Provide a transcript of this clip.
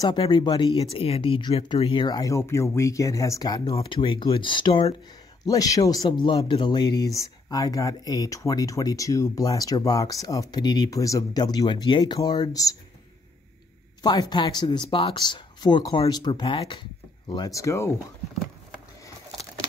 What's up, everybody? It's Andy Drifter here. I hope your weekend has gotten off to a good start. Let's show some love to the ladies. I got a 2022 blaster box of Panini Prizm WNBA cards. 5 packs in this box, 4 cards per pack. Let's go.